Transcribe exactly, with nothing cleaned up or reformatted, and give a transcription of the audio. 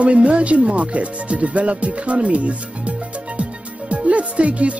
From emerging markets to developed economies, let's take you